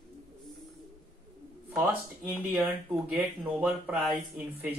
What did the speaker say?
First Indian to get Nobel Prize in Physics.